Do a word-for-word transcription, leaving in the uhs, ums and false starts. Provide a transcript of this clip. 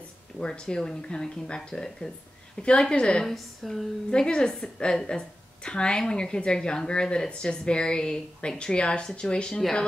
Were too when you kinda came back to it? 'Cause I feel like there's a, My son. I feel like there's a, a, a time when your kids are younger that it's just very like triage situation for a Yeah.